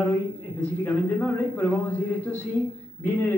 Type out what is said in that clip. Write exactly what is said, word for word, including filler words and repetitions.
Hoy específicamente de Marblate, pero vamos a decir esto sí, viene.